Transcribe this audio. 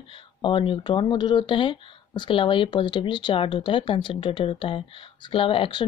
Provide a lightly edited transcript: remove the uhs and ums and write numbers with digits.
और न्यूट्रॉन मौजूद होते हैं। उसके अलावा ये पॉजिटिवली चार्ज होता है, कंसनट्रेटेड होता है। उसके अलावा एक्स्ट्रा।